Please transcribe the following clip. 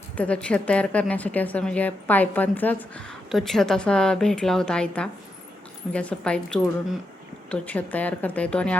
त्याचा छत तयार करण्यासाठी असं म्हणजे पायपांचाच तो छत असा भेटला होता आयता, म्हणजे असं पाईप जोडून तो छत तयार करता येतो. आणि.